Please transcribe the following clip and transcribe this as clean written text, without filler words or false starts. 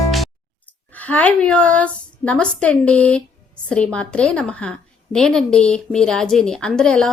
Hi viewers, నమస్తే అండి. శ్రీమాత్రే నమః. నేనండి మీ రాజీని. అందరూ ఎలా